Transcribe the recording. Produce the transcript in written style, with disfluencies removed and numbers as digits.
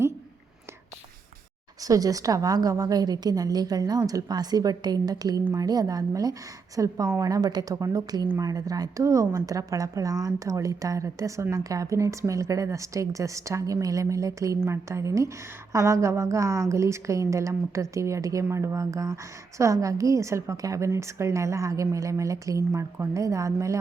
So just ಅವಾಗವಾಗ ಈ ರೀತಿ ನಲ್ಲಿಗಳನ್ನ ಒಂದು ಸ್ವಲ್ಪ ಹಸಿ ಬಟ್ಟೆಯಿಂದ ಕ್ಲೀನ್ ಮಾಡಿ, ಅದಾದಮೇಲೆ ಸ್ವಲ್ಪ ಒಣ ಬಟ್ಟೆ ತೊಗೊಂಡು ಕ್ಲೀನ್ ಮಾಡಿದ್ರಾಯಿತು. ಒಂಥರ ಪಳಪಳ ಅಂತ ಹೊಳಿತಾ ಇರುತ್ತೆ. ಸೊ ನಾನು ಕ್ಯಾಬಿನೆಟ್ಸ್ ಮೇಲ್ಗಡೆ ಅದಷ್ಟೇ ಜಸ್ಟ್ ಹಾಗೆ ಮೇಲೆ ಮೇಲೆ ಕ್ಲೀನ್ ಮಾಡ್ತಾಯಿದ್ದೀನಿ. ಅವಾಗವಾಗ ಗಲೀಜು ಕೈಯಿಂದೆಲ್ಲ ಮುಟ್ಟಿರ್ತೀವಿ ಅಡುಗೆ ಮಾಡುವಾಗ. ಸೊ ಹಾಗಾಗಿ ಸ್ವಲ್ಪ ಕ್ಯಾಬಿನೆಟ್ಸ್ಗಳನ್ನೆಲ್ಲ ಹಾಗೆ ಮೇಲೆ ಮೇಲೆ ಕ್ಲೀನ್ ಮಾಡಿಕೊಂಡೆ. ಇದಾದಮೇಲೆ.